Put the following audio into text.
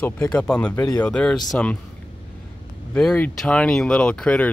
Will pick up on the video. There's some very tiny little critters.